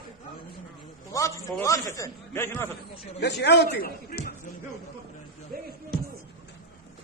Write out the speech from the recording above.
Povlači se, povlači se. Beži nazad. Beži, evo ti!